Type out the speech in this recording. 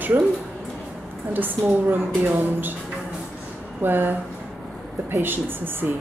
Room and a small room beyond where the patients are seen.